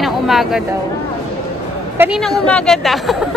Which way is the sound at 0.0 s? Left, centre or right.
Centre.